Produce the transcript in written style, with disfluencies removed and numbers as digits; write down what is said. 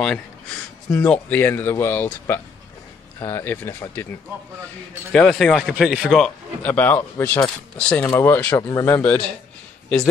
Fine. It's not the end of the world, but even if I didn't. The other thing I completely forgot about, which I've seen in my workshop and remembered, is